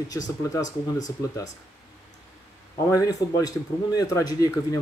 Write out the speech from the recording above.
Ce să plătească, unde să plătească. Au mai venit fotbaliști împrumut, nu e tragedie că vine.